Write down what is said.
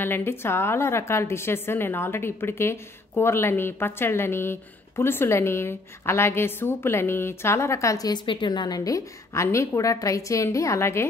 అండి చాలా రకాల డిషెస్ నేను ఆల్రెడీ ఇప్పటికే కూరలని, పచ్చళ్ళని, పులుసులని, అలాగే సూపులని చాలా రకాలు చేసి పెట్టి ఉన్నానండి. అన్నీ కూడా ట్రై చేయండి. అలాగే.